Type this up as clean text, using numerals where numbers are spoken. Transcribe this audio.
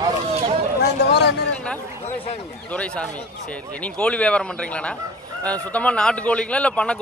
இந்த வாரம் என்ன? துரைசாமி. சரி சரி. நீங்கள் கோழி வியாபாரம் பண்ணுறீங்களாண்ணா? சுத்தமாக நாட்டு கோழிங்களா இல்லை பண்ணை?